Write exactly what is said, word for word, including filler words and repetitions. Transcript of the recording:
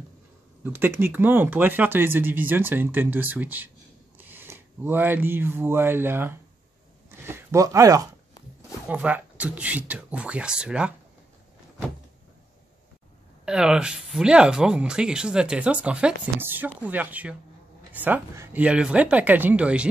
Donc techniquement, on pourrait faire Tales The Division sur Nintendo Switch. Voilà, voilà. Bon, alors, on va tout de suite ouvrir cela. Alors, je voulais avant vous montrer quelque chose d'intéressant, parce qu'en fait, c'est une surcouverture. Ça, et il y a le vrai packaging d'origine.